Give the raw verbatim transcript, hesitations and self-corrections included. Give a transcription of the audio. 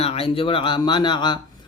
আইন জবর আ, মানা আ।